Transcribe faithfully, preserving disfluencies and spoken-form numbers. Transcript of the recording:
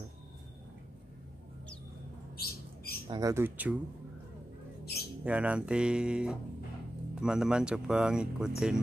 Tanggal tujuh ya, nanti teman-teman coba ngikutin.